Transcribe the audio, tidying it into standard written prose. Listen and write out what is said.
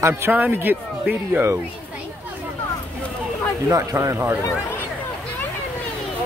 I'm trying to get video. You're not trying hard enough.